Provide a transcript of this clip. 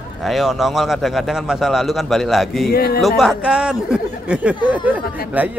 Ayo nongol kadang-kadang kan masa lalu kan balik lagi. Lupakan. Lah iya.